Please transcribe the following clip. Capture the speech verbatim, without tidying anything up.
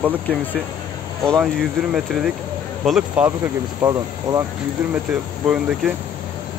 Balık gemisi olan yüz yirmi metrelik balık fabrika gemisi pardon olan yüz yirmi metre boyundaki.